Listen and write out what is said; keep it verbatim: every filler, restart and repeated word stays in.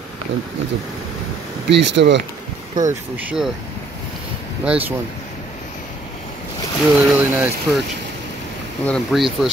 It's a beast of a perch for sure. Nice one. Really, really nice perch. I'll let him breathe for a